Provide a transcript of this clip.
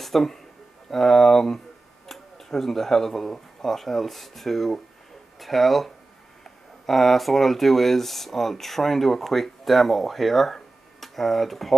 System. There isn't a hell of a lot else to tell. So what I'll do is I'll try and do a quick demo here. The